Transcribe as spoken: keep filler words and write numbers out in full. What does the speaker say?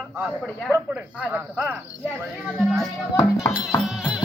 அப்படியா? புறப்படு. ஆகட்டும். ஆ. என் ஸ்ரீமந்த நாராயண கோவிந்தா.